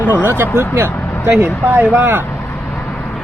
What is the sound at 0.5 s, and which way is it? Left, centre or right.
Speech, right.